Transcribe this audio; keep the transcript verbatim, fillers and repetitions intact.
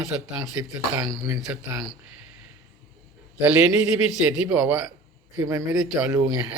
สตางค์สิบสตางค์หนึ่งสตางค์ แต่เหรียญนี้ที่พิเศษที่บอกว่า คือมันไม่ได้เจาะรูไง